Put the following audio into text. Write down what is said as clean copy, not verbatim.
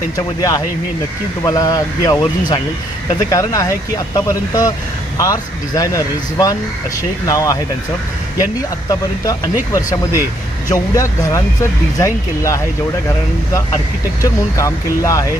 त्यांच्यामध्ये आहे, मी नक्की तुम्हाला अगदी आवर्जून सांगेल. त्याचं कारण आहे की आत्तापर्यंत आर्ट्स डिझायनर रिझवान शेख नाव आहे त्यांचं, यांनी आत्तापर्यंत अनेक वर्षामध्ये जेवढ्या घरांचं डिझाईन केलेलं आहे, जेवढ्या घरांचा आर्किटेक्चर म्हणून काम केलेलं आहे.